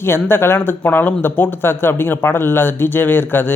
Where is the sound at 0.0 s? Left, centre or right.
Left.